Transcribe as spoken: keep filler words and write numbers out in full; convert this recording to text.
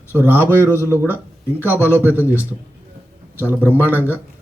So రాబోయే రోజుల్లో కూడా ఇంకా బలోపేతం చేస్తాం చాలా బ్రహ్మాండంగా.